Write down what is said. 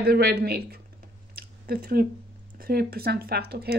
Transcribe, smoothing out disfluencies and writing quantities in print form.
The red milk, the 3% fat, okay?